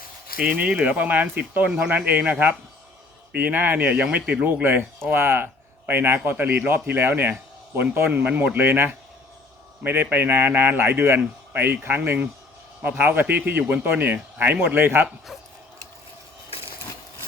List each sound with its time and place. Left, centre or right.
0.3 s speech: centre
3.3 s speech: right